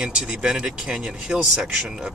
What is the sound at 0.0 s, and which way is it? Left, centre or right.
Speech, centre.